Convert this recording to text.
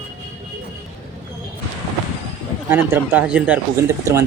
అనంతరం తహసీల్దార్కు వినతిపత్రం.